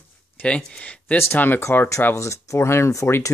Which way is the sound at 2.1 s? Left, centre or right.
Left.